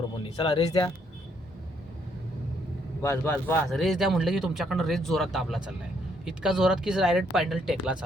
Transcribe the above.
प्रभूंनी. चला, रेस द्या. बस बस बस. रेस द्या म्हटलं की तुमच्याकडनं रेस जोरात दाबला चाललाय, इतका जोरात की डायरेक्ट पॅन्डल टेकला.